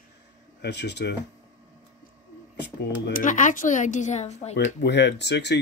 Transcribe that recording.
That's just a spoiled egg. Actually, I did have like... We had 6.